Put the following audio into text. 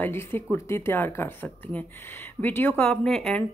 से कुर्ती तैयार कर सकती हैं। वीडियो को आपने एंड।